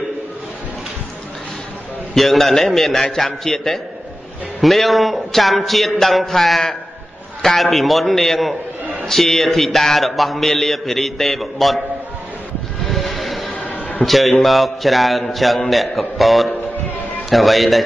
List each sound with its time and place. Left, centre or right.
2.1 s a man's voice: centre
12.8 s train: centre
13.2 s music: centre
13.6 s a sound: left
14.0 s a man's voice: centre